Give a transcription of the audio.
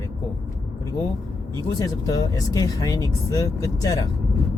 했고, 그리고 이곳에서부터 SK 하이닉스 끝자락.